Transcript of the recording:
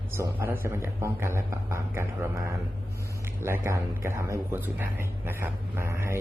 ส่งพระราชบัญญัติป้องกันและปราบปรามการทรมาน และการกระทำให้บุคคลสูญหายนะครับ มาให้